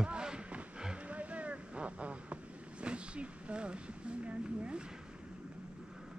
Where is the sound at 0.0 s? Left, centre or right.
Centre.